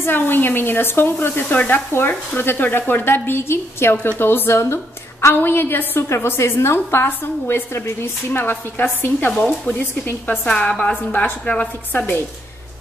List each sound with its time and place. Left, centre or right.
0.0 s a woman's voice: left
10.5 s a woman's voice: centre